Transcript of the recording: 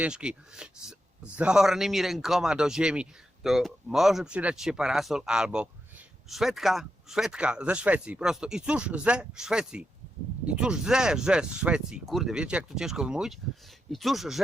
Ciężkiej, z zaoranymi rękoma do ziemi, to może przydać się parasol albo Szwedka ze Szwecji, prosto. I cóż ze Szwecji? I cóż że z Szwecji? Kurde, wiecie, jak to ciężko wymówić? I cóż, że